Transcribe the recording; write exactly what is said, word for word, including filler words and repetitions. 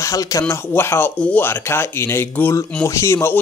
Halkan waxa uu u arkaa inay guul muhiima u.